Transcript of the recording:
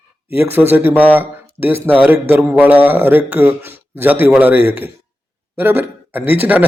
એક સોસાયટીમાં દેશના હરેક ધર્મવાળા, હરેક જાતિવાળા રહી શકે, બરાબર? આ નીચના.